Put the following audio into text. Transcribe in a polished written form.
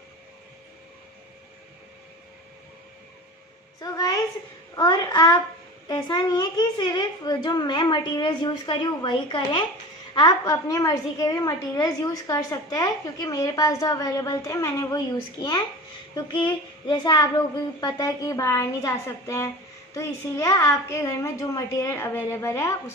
So guys, और आप ऐसा नहीं है कि सिर्फ जो मैं मटेरियल्स यूज़ कर रही हूँ वही करें, आप अपने मर्ज़ी के भी मटेरियल्स यूज़ कर सकते हैं, क्योंकि मेरे पास जो अवेलेबल थे मैंने वो यूज़ किए हैं। क्योंकि जैसा आप लोगों को भी पता है कि बाहर नहीं जा सकते हैं, तो इसीलिए आपके घर में जो मटेरियल अवेलेबल है।